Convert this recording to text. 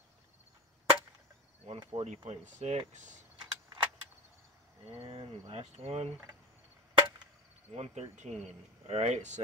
140.6, and last one, 113. Alright, so.